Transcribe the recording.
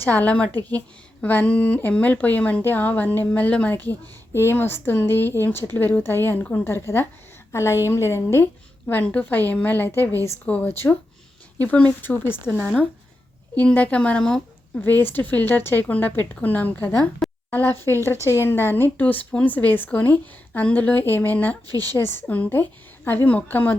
చాలా మట్టుకి 1 ml పోయమంటే ఆ 1 mlలో మనకి ఏం వస్తుంది, ఏం చెట్లు పెరుగుతాయి అనుకుంటారు కదా. అలా ఏం లేదండి, 1 to 5 ml అయితే వేసుకోవచ్చు. ఇప్పుడు మీకు చూపిస్తున్నాను. ఇందాక మనము వేస్ట్ ఫిల్టర్ చేయకుండా పెట్టుకున్నాం కదా, అలా ఫిల్టర్ చేయని దాన్ని 2 స్పూన్స్ వేసుకొని అందులో ఏమైనా ఫిషెస్ ఉంటే అవి మొక్క.